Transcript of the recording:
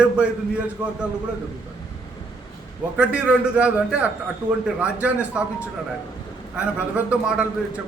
75 నియోజకవర్గాల్లో కూడా జరుగుతాయి. ఒకటి రెండు కాదు, అంటే అటువంటి రాజ్యాన్ని స్థాపించినాడు ఆయన. ఆయన పెద్ద పెద్ద మాటలు.